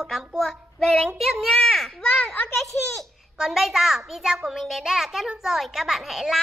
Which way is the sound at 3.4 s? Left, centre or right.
Centre.